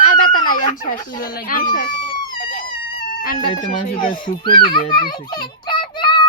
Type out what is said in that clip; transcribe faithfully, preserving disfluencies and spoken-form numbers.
আর ব্যথা নাই, আন শেষ, আন শেষ, আন ব্যথা এই তো শেষ হয়ে মানুষটা সুপরে দিয়ে দিছে কি।